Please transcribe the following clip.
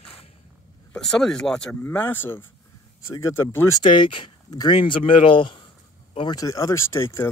But some of these lots are massive. So you got the blue stake, green's the middle, over to the other stake there.